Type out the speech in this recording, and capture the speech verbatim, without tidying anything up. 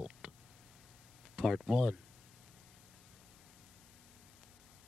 Part one.